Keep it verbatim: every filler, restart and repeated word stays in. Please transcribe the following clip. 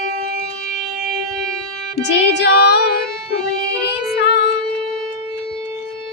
যে জন ফুলের।